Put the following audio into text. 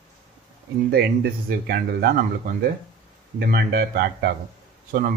இந்த indecisive candle தான் நம்மளுக்கு வந்து டிமாண்டாக இப்போ ஆக்ட் ஆகும். ஸோ நம்ம